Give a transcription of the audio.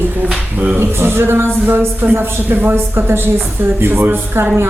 I przyjeżdża do nas wojsko, zawsze to wojsko też jest przez nas karmione.